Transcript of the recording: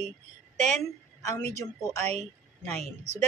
10, ang medium ko ay 9. So,